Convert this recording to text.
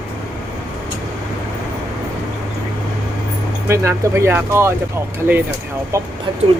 แม่น้ำเจ้าพระยาก็จะออกทะเลแถวๆป้อมพระจุล